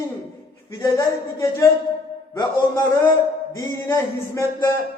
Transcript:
Fideler dikecek ve onları dinine hizmetle.